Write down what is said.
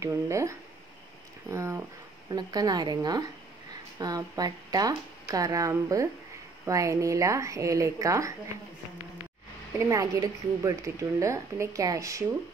ഉണ്ട്, ഉണക്ക നാരങ്ങ, പട്ട, കറാമ്പ്, വയനില, ഏലക്ക, പിന്നെ മാഗിയുടെ ക്യൂബ് എടുത്തിട്ടുണ്ട്. പിന്നെ കാഷ്യൂ.